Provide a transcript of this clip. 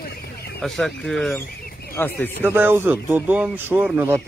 Așa că asta e. Da, ai auzit, Dodon, Șor, la.